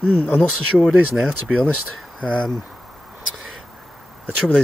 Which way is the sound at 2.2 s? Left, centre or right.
Left.